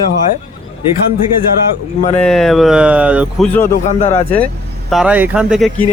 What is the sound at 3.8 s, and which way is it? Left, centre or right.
Speech, left.